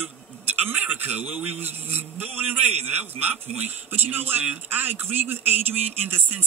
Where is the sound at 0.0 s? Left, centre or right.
Right.